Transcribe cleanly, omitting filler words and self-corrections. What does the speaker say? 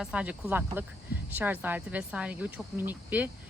Sadece kulaklık, şarj aleti vesaire gibi çok minik bir